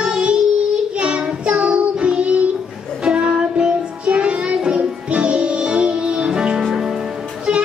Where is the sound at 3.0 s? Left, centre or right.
Right.